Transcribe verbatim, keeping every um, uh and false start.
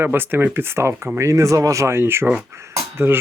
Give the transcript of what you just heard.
Треба з тими підставками і не заважає нічого. Держу.